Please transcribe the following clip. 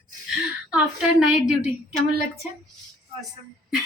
After night duty কেমন লাগছে?